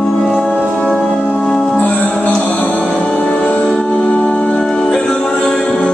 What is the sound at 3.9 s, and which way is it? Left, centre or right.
Music, left.